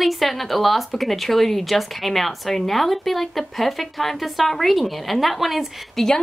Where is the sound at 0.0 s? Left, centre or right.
Centre.